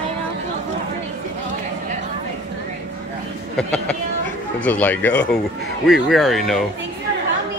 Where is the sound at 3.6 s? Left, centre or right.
Centre.